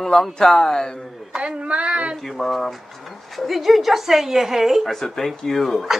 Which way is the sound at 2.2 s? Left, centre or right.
Centre.